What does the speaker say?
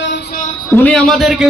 উনি আমাদেরকে।